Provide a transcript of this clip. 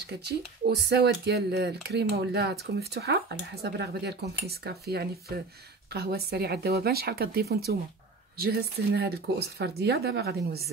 كتجي. والسواد ديال الكريمة ولا تكون مفتوحة على حسب الرغبة ديالكم في نسكافيه، يعني في قهوة سريعة الذوبان شحال كتضيفوا نتوما. جهزت هنا هاد الكؤوس الفردية، دابا غادي نوزع.